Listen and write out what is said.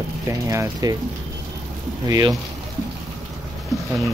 सकते हैं यहाँ से व्यू।